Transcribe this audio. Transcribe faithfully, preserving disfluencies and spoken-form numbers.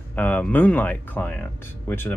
Uh, Moonlight client, which